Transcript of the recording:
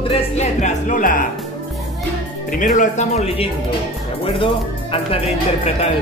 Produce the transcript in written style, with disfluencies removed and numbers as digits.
Tres letras, Lola. Primero lo estamos leyendo, ¿de acuerdo? Antes de interpretar el